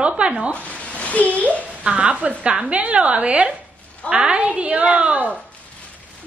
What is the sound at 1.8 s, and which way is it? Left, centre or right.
A woman's voice, right.